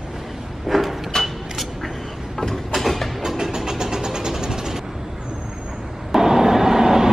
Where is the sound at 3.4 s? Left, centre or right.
Centre.